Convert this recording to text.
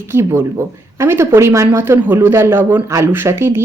কি বলবো। আমি তো পরিমাণ মতন হলুদ আর লবণ আলুর সাথেই দিয়ে।